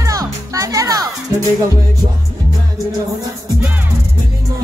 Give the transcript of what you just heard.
반대로. 내가 왜 좋아? 만들어.